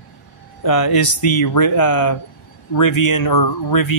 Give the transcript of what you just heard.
Is the Rivian or